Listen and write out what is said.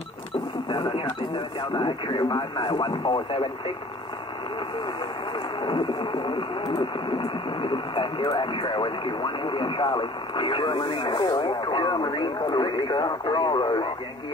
Delta Charlie 7 Delta X-ray 591476. Thank you, X-ray Whiskey 1 India Charlie. Germany 4, Germany, Victor, Bravo. Yankee.